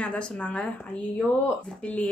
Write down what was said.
அதான் சொன்னாங்க. ஐயோ ஜிப் இல்லையே.